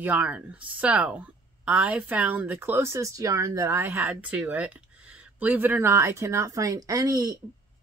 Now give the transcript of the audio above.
Yarn. So I found the closest yarn that I had to it. Believe it or not, I cannot find any.